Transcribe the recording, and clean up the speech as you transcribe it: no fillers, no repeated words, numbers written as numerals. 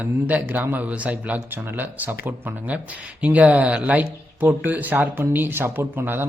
இந்த கிராம விவசாயி பிளாக் சேனலை சப்போர்ட் பண்ணுங்கள். நீங்கள் லைக் போட்டு ஷேர் பண்ணி சப்போர்ட் பண்ணாதான்.